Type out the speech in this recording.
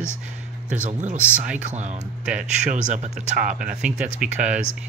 There's a little cyclone that shows up at the top, and I think that's because